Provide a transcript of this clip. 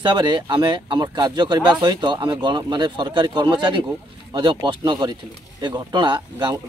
ହିସାବରେ ଆମେ ଆମର କାର୍ଯ୍ୟ କରିବା ସହିତ ଆମେ ମାନେ ସରକାରୀ କର୍ମଚାରୀଙ୍କୁ ମଧ୍ୟ ପ୍ରଶ୍ନ କରିଥିଲୁ। ଏ ଘଟଣା।